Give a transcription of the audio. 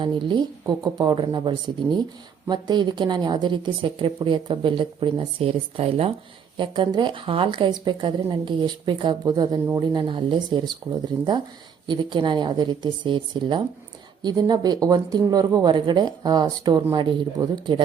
ನಾನಿಲ್ಲಿ ಕೋಕೋ ಪೌಡ್ರನ್ನ ಬಳಸಿದ್ದೀನಿ. ಮತ್ತು ಇದಕ್ಕೆ ನಾನು ಯಾವುದೇ ರೀತಿ ಸಕ್ಕರೆ ಪುಡಿ ಅಥವಾ ಬೆಲ್ಲದ ಪುಡಿನ ಸೇರಿಸ್ತಾ ಇಲ್ಲ. ಯಾಕಂದರೆ ಹಾಲು ಕಾಯಿಸ್ಬೇಕಾದ್ರೆ ನನಗೆ ಎಷ್ಟು ಬೇಕಾಗ್ಬೋದು ಅದನ್ನು ನೋಡಿ ನಾನು ಅಲ್ಲೇ ಸೇರಿಸ್ಕೊಳ್ಳೋದ್ರಿಂದ ಇದಕ್ಕೆ ನಾನು ಯಾವುದೇ ರೀತಿ ಸೇರಿಸಿಲ್ಲ. ಇದನ್ನು ಒಂದು ತಿಂಗಳವರೆಗೂ ಹೊರಗಡೆ ಸ್ಟೋರ್ ಮಾಡಿ ಇಡ್ಬೋದು, ಕೆಡ.